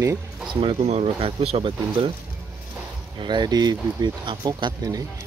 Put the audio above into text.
Assalamualaikum warahmatullahi wabarakatuh, Sobat Bimbel. Ready bibit avokat ini.